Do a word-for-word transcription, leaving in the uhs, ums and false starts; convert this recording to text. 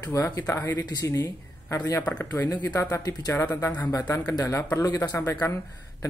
Kedua kita akhiri di sini. Artinya part kedua ini kita tadi bicara tentang hambatan kendala, perlu kita sampaikan dan.